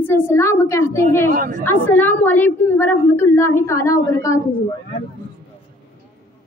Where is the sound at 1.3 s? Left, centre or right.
Right.